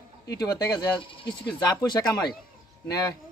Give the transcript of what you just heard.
ইউটিউবের থেকে যে কিছু কিছু যা পয়সা কামাই না।